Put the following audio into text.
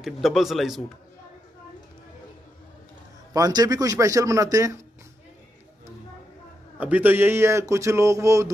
Double सिलाई suit. पांचे भी कोई स्पेशल बनाते हैं? अभी तो यही है, कुछ लोग वो।